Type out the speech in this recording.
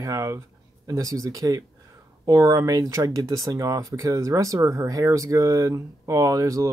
Have and just use the cape. Or I may try to get this thing off because the rest of her hair is good. Oh, there's a little